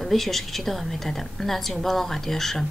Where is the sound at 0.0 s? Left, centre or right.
Centre.